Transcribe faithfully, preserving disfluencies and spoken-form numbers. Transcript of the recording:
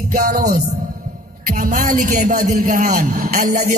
Kalus kamalik ibadil kahan alladhi.